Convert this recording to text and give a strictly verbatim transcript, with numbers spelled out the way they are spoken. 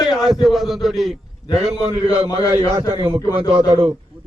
ఆశీర్వాదంతో జగన్మోహన్ రెడ్డి గారు మగా ఈ రాష్ట్రానికి ముఖ్యమంత్రి అవుతాడు.